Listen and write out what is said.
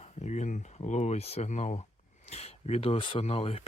Він ловить сигнал, відеосигнал.